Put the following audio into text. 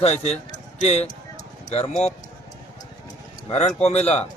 થાય છે કે ઘરમાં મરણ પામેલા.